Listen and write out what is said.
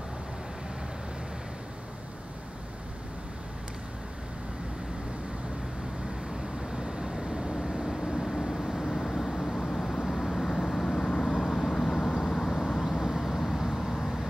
(no speech)